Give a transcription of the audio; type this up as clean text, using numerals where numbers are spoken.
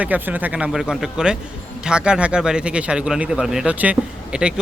ক্যাপশনে থাকা নাম্বারে কন্ট্যাক্ট করে ঢাকার বাইরে থেকে শাড়িগুলো নিতে পারবেন। এটা একটু।